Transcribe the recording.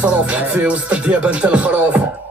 في وسط الديابه انت الخروف.